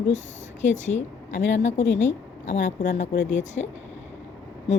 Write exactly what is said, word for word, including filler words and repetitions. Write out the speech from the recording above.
Noodles খেয়েছি, আমি রান্না করি নাই, আমার আপু রান্না করে দিয়েছে।